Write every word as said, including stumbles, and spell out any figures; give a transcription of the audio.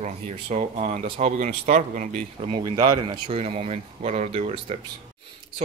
From here. So uh, that's how we're gonna start. We're gonna be removing that, and I'll show you in a moment what are the other steps. So.